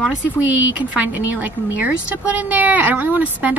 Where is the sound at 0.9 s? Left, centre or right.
Right.